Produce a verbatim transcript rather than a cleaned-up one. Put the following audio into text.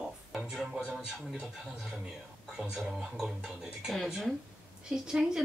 양주란 과장은 참는 게 더 편한 사람이에요. 그런 사람을 한 걸음 더 내딛게 한 거죠. Mm-hmm. She's changing.